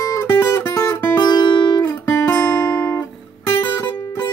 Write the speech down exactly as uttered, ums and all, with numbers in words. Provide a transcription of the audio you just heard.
(no speech)